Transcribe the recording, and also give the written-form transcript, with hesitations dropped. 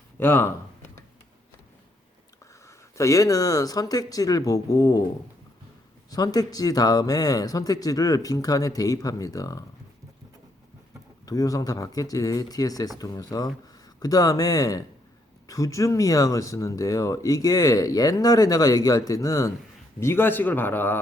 야, 자, 얘는 선택지를 보고 선택지 다음에 선택지를 빈칸에 대입합니다. 동영상 다 봤겠지? TSS 동영상. 그 다음에 두중미항을 쓰는데요. 이게 옛날에 내가 얘기할 때는 미가식을 봐라.